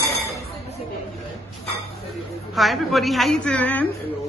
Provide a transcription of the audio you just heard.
Hi everybody, how you doing?